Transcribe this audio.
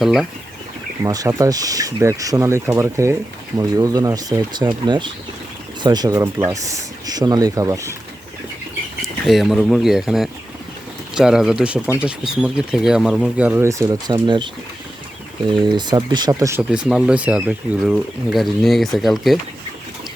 মাশাআল্লাহ। আমার 27 ব্যাগ সোনালি খাবার খেয়ে মুরগি ওজন আসছে হচ্ছে আপনার 600 গ্রাম প্লাস সোনালি খাবার। এই আমার মুরগি এখানে 4250 পিস মুরগি থেকে আমার মুরগি আর রয়েছে হচ্ছে আপনার এই 2600-2700 পিস মাল রয়েছে, আর বাকিগুলো গাড়ি নিয়ে গেছে কালকে।